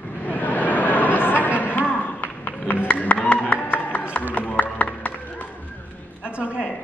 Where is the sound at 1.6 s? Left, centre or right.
Left.